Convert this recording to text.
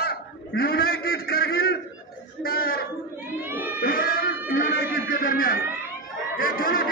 United Kargil और royal United के दरमियान ये दोनों।